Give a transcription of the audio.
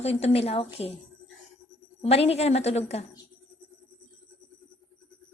Yung tumila, okay. Marinig ka na, matulog ka.